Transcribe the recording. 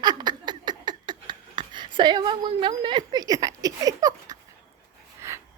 ใส่เอามาเบิ่งนำแหน่ ใหญ่